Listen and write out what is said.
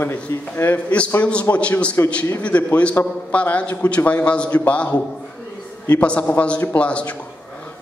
Aqui. Esse foi um dos motivos que eu tive depois para parar de cultivar em vaso de barro e passar para o vaso de plástico.